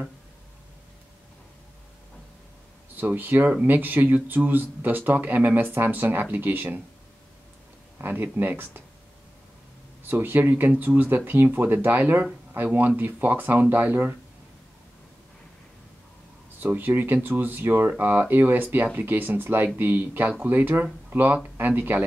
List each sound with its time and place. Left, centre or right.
3.0 s speech: right
8.0 s speech: right
10.0 s speech: right
16.7 s speech: right